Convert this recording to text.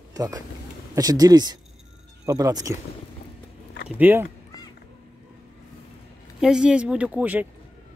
Так, значит, делись по-братски. Тебе. Я здесь буду кушать.